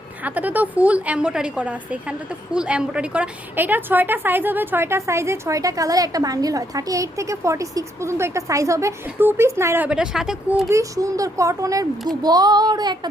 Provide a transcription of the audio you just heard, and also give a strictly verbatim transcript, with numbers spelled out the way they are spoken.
হাতাটা তো ফুল এম্বোটারি করা আছে, এখানটাতে ফুল এম্বোটারি করা। এটা ছয়টা সাইজ হবে, ছয়টা সাইজে ছয়টা কালারে একটা বান্ডিল হয়। থার্টি এইট থেকে ফর্টি সিক্স পর্যন্ত একটা সাইজ হবে। টু পিস নাইরা হবে। এটার সাথে খুবই সুন্দর কটনের বড় একটা।